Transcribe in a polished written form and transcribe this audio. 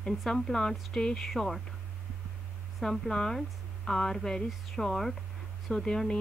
And some plants stay short. Some plants are very short, so their name